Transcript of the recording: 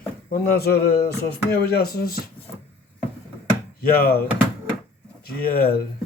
Ondan sonra sosunu yapacaksınız. Yağ, ciğer.